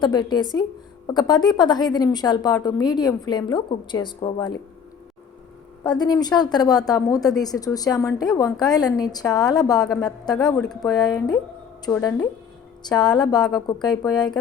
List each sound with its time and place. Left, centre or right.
0.0 s a woman's voice: centre
5.8 s a woman's voice: centre